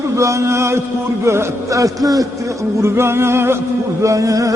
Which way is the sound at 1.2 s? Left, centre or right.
Right.